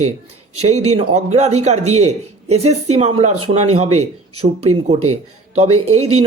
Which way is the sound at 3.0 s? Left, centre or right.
Right.